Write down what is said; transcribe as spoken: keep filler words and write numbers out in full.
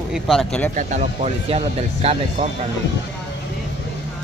Y para que le hasta los policías, los del C A M E, compa.